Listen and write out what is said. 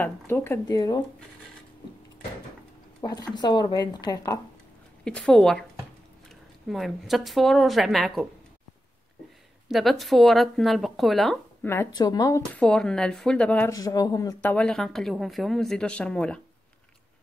الضو كديروا واحد 45 دقيقة يتفور. المهم تتفور ورجع معكم. دابا تفورتنا البقوله مع الثومه وتفورنا الفول. دابا غنرجعوهم للطاوه اللي غنقليوهم فيهم ونزيدو الشرموله.